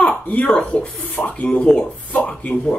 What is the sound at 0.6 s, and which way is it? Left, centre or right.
Speech, left.